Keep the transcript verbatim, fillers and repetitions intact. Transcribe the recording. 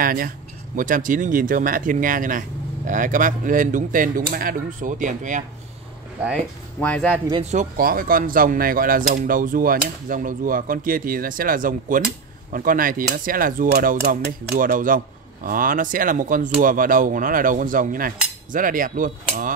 Nhá, một trăm chín mươi nghìn cho mã Thiên Nga như này. Đấy, các bác lên đúng tên, đúng mã, đúng số tiền cho em. Đấy, ngoài ra thì bên shop có cái con rồng này gọi là rồng đầu rùa nhé, rồng đầu rùa. Con kia thì nó sẽ là rồng quấn, còn con này thì nó sẽ là rùa đầu rồng đi, rùa đầu rồng. Đó, nó sẽ là một con rùa và đầu của nó là đầu con rồng như này, rất là đẹp luôn. Đó.